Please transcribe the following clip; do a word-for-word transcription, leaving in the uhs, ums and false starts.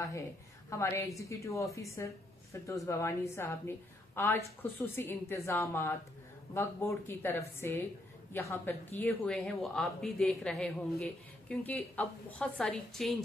है। हमारे executive officer फिरदौस भवानी साहब ने आज खुसूसी इंतजामात वक्फ बोर्ड की तरफ से यहाँ पर किए हुए हैं, वो आप भी देख रहे होंगे, क्योंकि अब बहुत सारी चेंज।